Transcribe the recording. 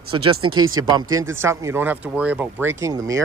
So just in case you bumped into something, you don't have to worry about breaking the mirror.